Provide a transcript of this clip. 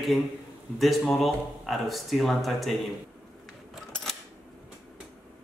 Making this model out of steel and titanium.